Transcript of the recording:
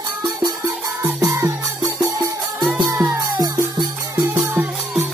(no speech)